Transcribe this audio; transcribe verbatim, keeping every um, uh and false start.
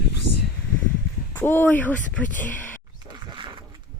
Ой, господи.